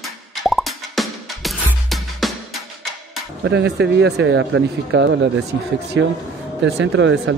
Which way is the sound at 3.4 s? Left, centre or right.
Right.